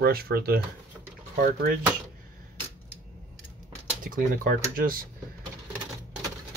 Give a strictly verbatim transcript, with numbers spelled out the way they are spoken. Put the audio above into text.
Brush for the cartridge to clean the cartridges.